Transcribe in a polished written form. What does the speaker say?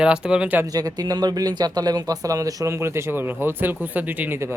যারা আসতে পারবেন চাঁদনি চকের 3 নম্বর বিল্ডিং, 4তলা এবং 5তলা আমাদের শোরুমগুলোতে এসে পারবেন। হোলসেল খুচরা দুইটাই নিতে পারবেন।